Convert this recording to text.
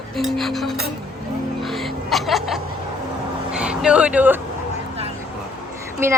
ดูดู มี